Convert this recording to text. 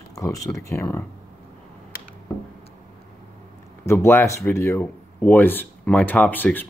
Close to the camera. The blast video was my top 6